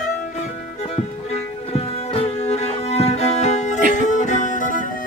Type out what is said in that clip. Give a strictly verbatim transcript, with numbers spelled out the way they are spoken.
(no speech)